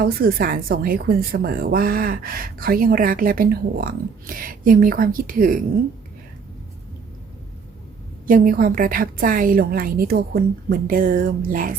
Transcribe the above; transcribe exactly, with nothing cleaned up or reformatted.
เขาสื่อสารส่งให้คุณเสมอว่า เขายังรักและเป็นห่วง ยังมีความคิดถึง ยังมีความประทับใจหลงใหลในตัวคุณเหมือนเดิมและ